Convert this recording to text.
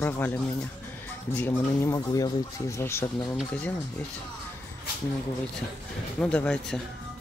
Замуровали меня демоны. Не могу я выйти из волшебного магазина. Видите? Не могу выйти. Ну, давайте.